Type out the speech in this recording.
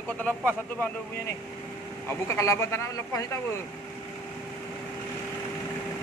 Kau terlepas satu bang dia punya ni. Bukan kalau abang tak nak lepas ni tak apa.